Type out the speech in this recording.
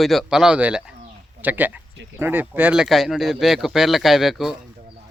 ಇದು ಪಲಾವ್ದು ಎಲೆ, ಚಕ್ಕೆ. ನೋಡಿ, ಪೇರ್ಲೆಕಾಯಿ ನೋಡಿ, ಬೇಕು ಪೇರ್ಲೆಕಾಯಿ ಬೇಕು.